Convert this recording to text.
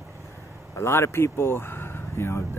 A lot of people, you know,